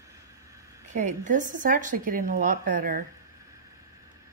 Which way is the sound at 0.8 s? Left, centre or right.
Right.